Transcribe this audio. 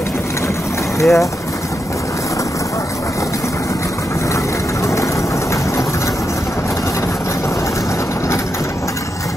Yeah.